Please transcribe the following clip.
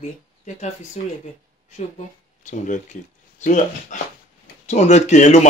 Jẹ́ ká fi sórí ẹ̀ bẹ́ẹ̀, ṣó gbọ́? 200K. 200K yẹn ló máa.